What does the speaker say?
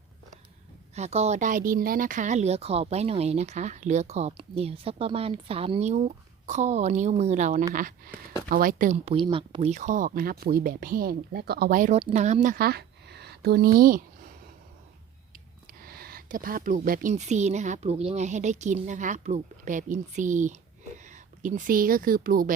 ค่ะก็ได้ดินแล้วนะคะ เหลือขอบไว้หน่อยนะคะ เหลือขอบเนี่ยสักประมาณ3นิ้วข้อนิ้วมือเรานะคะ เอาไว้เติมปุ๋ยหมักปุ๋ยคอกนะคะ ปุ๋ยแบบแห้ง แล้วก็เอาไว้รดน้ำนะคะ ตัวนี้ จะพาปลูกแบบอินทรีย์นะคะ ปลูกยังไงให้ได้กินนะคะ ปลูกแบบอินทรีย์ อินทรีย์ก็คือปลูกแบบ